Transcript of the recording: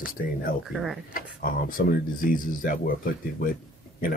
Staying healthy. Correct. Some of the diseases that we're afflicted with in